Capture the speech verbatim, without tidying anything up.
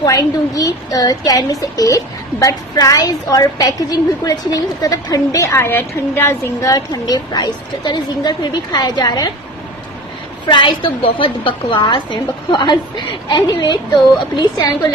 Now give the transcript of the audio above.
Point दूंगी ten में से eight. But fries और पैकेजिंग बिल्कुल अच्छी नहीं, सबसे ज़्यादा ठंडे आया है, ठंडा जिंगर, ठंडे फ्राइज। चलिए जिंगर फिर भी खाया जा रहा है, फ्राइज तो बहुत बकवास है, बकवास। एनीवे, तो प्लीज़ चैनल को।